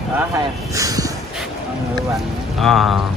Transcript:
Đó hay. Con ngựa vằn. À.